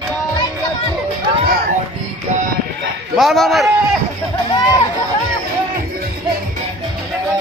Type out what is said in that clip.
मार मार मार।